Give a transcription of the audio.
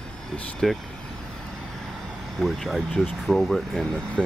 The stick, which I just drove it and the thing.